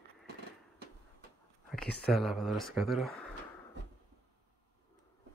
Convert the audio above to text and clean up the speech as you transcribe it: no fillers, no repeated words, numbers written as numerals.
Aquí está la lavadora secadora.